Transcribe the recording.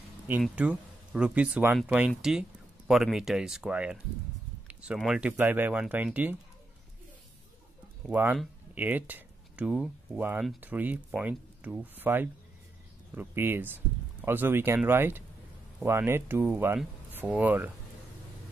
Into rupees 120 per meter square. So multiply by 120, 18213.25 rupees. Also we can write 18214.